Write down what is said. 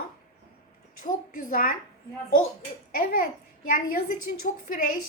Çok güzel. Yaz için. Evet, yani yaz için çok fresh.